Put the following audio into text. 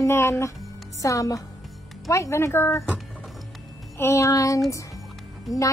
And then some white vinegar and